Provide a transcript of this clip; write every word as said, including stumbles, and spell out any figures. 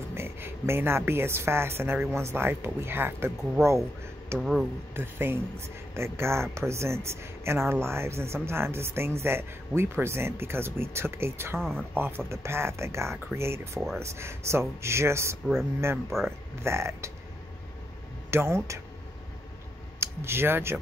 May not be as fast in everyone's life, but we have to grow through the things that God presents in our lives. And sometimes it's things that we present because we took a turn off of the path that God created for us. So just remember that. Don't judge a